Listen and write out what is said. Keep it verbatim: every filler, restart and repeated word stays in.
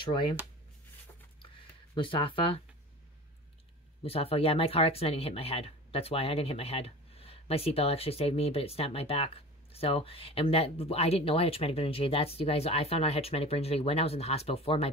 Troy. Musafa. Musafa. Yeah, my car accident, I didn't hit my head. That's why I didn't hit my head. My seatbelt actually saved me, but it snapped my back. So, and that, I didn't know I had a traumatic brain injury. That's, you guys, I found out I had traumatic brain injury when I was in the hospital for my